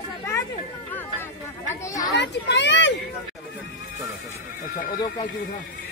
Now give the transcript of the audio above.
अच्छा, ओह्दे कैंची कुत्थै?